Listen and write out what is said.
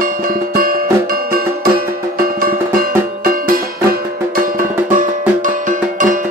(no speech)